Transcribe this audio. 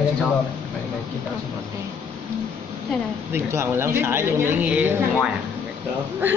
Thế này. Thỉnh thoảng mà lăng sái cho mấy nghĩ. Ngoài à? Đó.